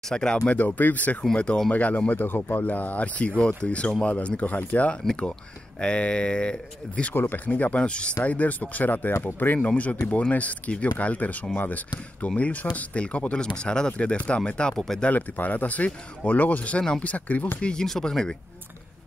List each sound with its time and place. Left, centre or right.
0.1 s speech: centre
0.6 s speech: left
1.3 s speech: left
2.2 s speech: left
9.6 s speech: left
15.0 s speech: left
17.6 s speech: centre